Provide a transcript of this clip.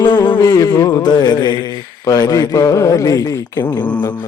വിഭുതരെ പരിപാലിക്കുന്നു.